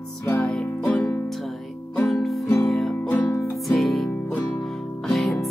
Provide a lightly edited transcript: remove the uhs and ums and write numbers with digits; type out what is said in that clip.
2 und 3 und 4 und C und 1.